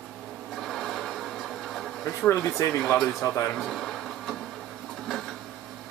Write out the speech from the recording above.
I should really be saving a lot of these health items.